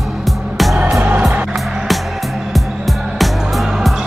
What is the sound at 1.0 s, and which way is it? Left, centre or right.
Music, right.